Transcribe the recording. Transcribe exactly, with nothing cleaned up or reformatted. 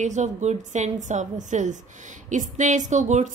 Of goods and services. इसने इसको goods.